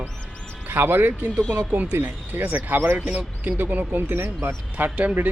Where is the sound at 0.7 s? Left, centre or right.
Right.